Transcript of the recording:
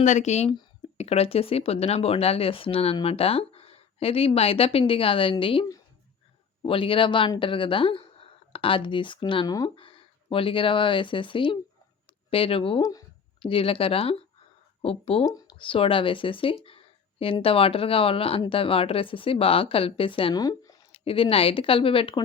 అందరికీ. ఇక్కడ వచ్చేసి పొద్దున బోండాలు చేస్తున్నాను అనమాట. ఇది మైదా పిండి కాదండి, ఒలిగి రవ్వ అంటారు కదా, అది తీసుకున్నాను. ఒలిగి రవ్వ వేసేసి పెరుగు, జీలకర్ర, ఉప్పు, సోడా వేసేసి ఎంత వాటర్ కావాలో అంత వాటర్ వేసేసి బాగా కలిపేసాను. ఇది నైట్ కలిపి పెట్టుకుంటే.